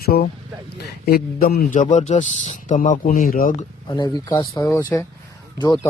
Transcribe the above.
છો, એકદમ જબરજસ્ત તમાકુની રગ અને વિકાસ થયો છે. જો.